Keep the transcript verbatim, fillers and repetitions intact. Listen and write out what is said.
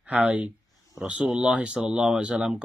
ហើយរ៉ាស៊ូលឡោះសល្លឡោះអាឡៃហ៊ីវសាឡាម។